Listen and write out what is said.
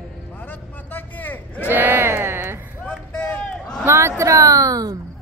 Bharat माता की जय। वंदे मातरम।